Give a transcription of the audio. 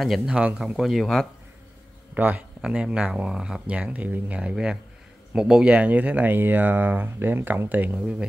Nhỉnh hơn, không có nhiều hết. Rồi anh em nào hợp nhãn thì liên hệ với em. Một bộ vàng như thế này để em cộng tiền rồi quý vị.